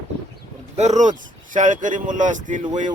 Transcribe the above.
दररोज शाळकरी मुलं असतील, वय.